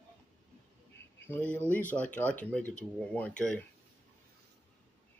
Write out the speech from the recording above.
Well, at least I can make it to 1K.